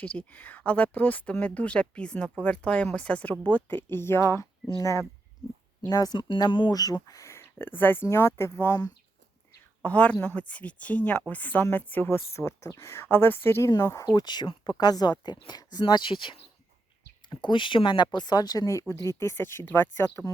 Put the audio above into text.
Але просто ми дуже пізно повертаємося з роботи, і я не можу зазняти вам гарного цвітіння ось саме цього сорту. Але все рівно хочу показати. Значить, кущ у мене посаджений у 2020.